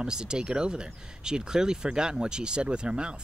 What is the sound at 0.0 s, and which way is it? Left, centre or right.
Speech, centre.